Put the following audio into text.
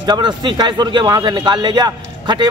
जबरदस्ती कह सुन के वहाँ से निकाल ले गया। खटे।